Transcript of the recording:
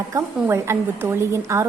வணக்கம். உங்கள் அன்பு தோழியின்.